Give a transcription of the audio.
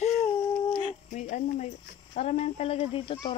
May ano, may karamihan talaga dito to.